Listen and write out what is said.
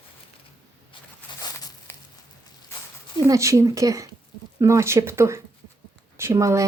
І начинки начебто чималенькі.